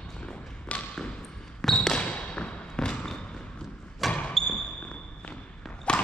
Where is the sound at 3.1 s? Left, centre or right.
Left.